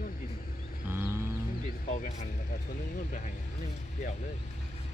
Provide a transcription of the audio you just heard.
โยนดิน โยนดินเข้าไปหั่น แล้วก็ตัวนึงโยนไปให้ นึงเดียวเลย